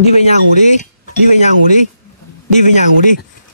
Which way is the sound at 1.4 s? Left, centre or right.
Left.